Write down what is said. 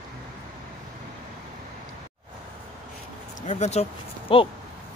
All right, Bento. Whoa.